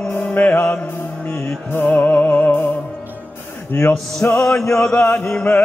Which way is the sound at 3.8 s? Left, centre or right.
Left.